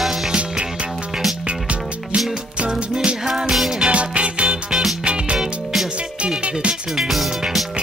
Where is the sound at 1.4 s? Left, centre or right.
Right.